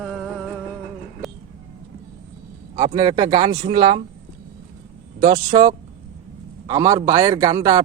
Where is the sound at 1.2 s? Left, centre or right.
Centre.